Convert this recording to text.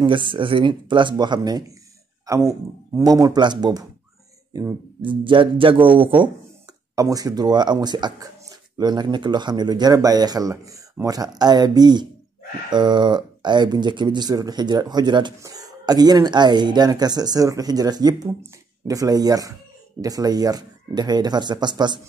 Nga sa sëriñ place boo xam ne amu moomul place boobu, jagoowu ko, amu si droit, amu si ak. Loolu nag nekk loo xam ne lu jar a bàyyee xel la. Moo tax aaya bii, aaya bu njëkk bi di suratul Xujuraat ak yeneen aaya yi, daanaka suratul Xujuraat yépp daf lay yar, dafay defar sa pas-pas.